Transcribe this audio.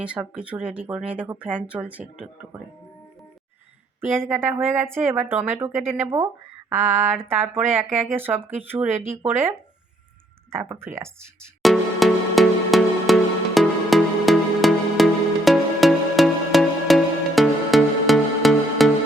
সব কিছু রেডি করে নিই। দেখো ফ্যান চলছে একটু একটু করে। পেঁয়াজ কাটা হয়ে গেছে, এবার টমেটো কেটে নেব। আর তারপরে একে একে সব কিছু রেডি করে তারপর ফিরে আসছি।